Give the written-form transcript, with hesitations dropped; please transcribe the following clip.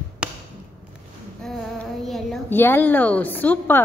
Yellow. Yellow. Super.